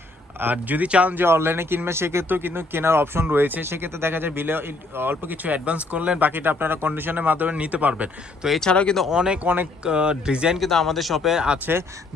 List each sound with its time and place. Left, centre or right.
0.5 s speech: right
1.1 s speech: right
2.3 s speech: right
8.6 s speech: centre
9.0 s speech: centre
9.4 s speech: right
9.8 s speech: centre
10.6 s speech: centre
11.3 s speech: centre
11.6 s speech: right